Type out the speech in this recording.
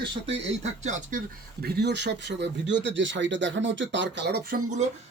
সাথে এই থাকছে আজকের ভিডিওর সব ভিডিওতে যে শাড়িটা দেখানো হচ্ছে তার কালার অপশানগুলো।